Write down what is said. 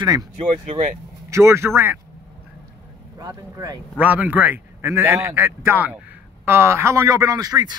Your name? George Durant. George Durant. Robin Gray. Robin Gray. And then Don. How long y'all been on the streets?